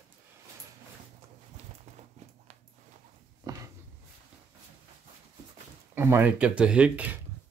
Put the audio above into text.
Maar ik heb de hik.